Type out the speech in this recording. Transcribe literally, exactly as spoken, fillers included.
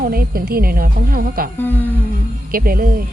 ในพื้นที่น้อยๆของเราเราก็ อืม เก็บได้เลย